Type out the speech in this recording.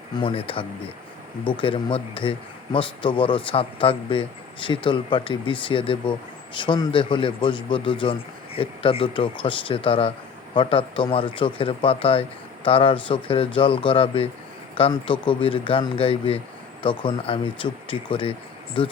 মনে থাকবে। বুকের মধ্যে মস্ত বড় ছাদ থাকবে, শীতল পাটি বিছিয়ে দেব, সন্ধে হলে বসবো দুজন, একটা দুটো খসড়ে তারা। হঠাৎ তোমার চোখের পাতায় তারার চোখের জল গড়াবে, কান্ত কবির গান গাইবে, তখন আমি চুপটি করে দু।